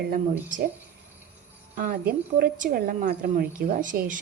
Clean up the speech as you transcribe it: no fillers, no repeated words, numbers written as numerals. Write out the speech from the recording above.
വെള്ളമൊഴിച്ച് ആദ്യം കുറച്ച് വെള്ളം മാത്രം ഒഴിക്കുക. ശേഷം